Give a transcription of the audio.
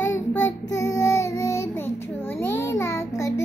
पत्थर छूने ना।